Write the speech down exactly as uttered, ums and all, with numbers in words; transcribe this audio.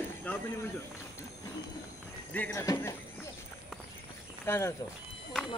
कहाँ जान्छौ?